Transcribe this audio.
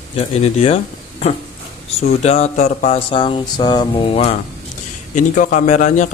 Ya, ini dia. Sudah terpasang semua. Ini kok kameranya.